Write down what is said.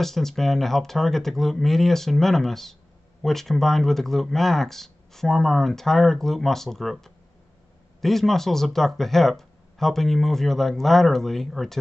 Resistance band to help target the glute medius and minimus, which combined with the glute max form our entire glute muscle group. These muscles abduct the hip, helping you move your leg laterally or to